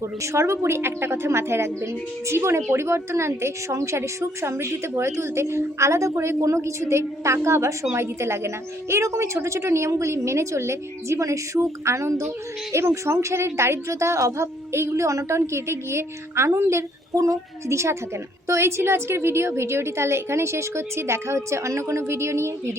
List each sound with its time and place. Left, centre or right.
0.2 s a woman's voice: right